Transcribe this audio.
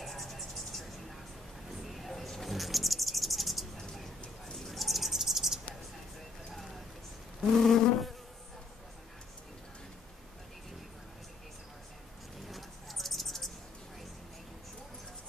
Adventist Church in Knoxville, Tennessee. And officials are That was not good, but which itself wasn't actually burned, but they did confirm it was a case of arson. The God's Power Church of Christ in Macon, Georgia.